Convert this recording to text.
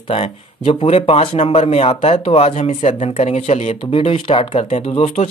है जो पूरे 5 नंबर में आता है। तो आज हम इसे अध्ययन करेंगे। चलिए तो वीडियो स्टार्ट करते हैं। तो दोस्तों।